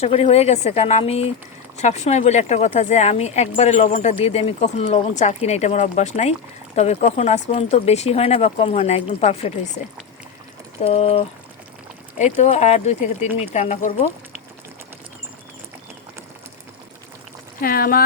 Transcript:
আশা করি হয়ে গেছে, কারণ আমি সবসময় বলি একটা কথা যে আমি একবারে লবণটা দিয়ে দিই, আমি কখনো লবণ চাখি না, এটা আমার অভ্যাস নাই। তবে কখনো আজ পর্যন্ত বেশি হয় না বা কম হয় না, একদম পারফেক্ট হয়েছে। তো এই তো আর 2 থেকে 3 মিনিট রান্না করব। হ্যাঁ, আমার।